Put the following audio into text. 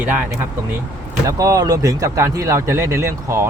ได้นะครับตรงนี้ แล้วก็รวมถึงกับการที่เราจะเล่นในเรื่องของ